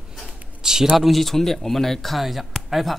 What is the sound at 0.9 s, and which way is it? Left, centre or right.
A man's voice, centre.